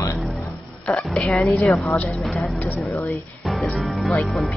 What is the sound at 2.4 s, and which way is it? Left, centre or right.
Speech, left.